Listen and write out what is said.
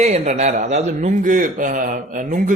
என்றனர். அதாவது நுங்கு.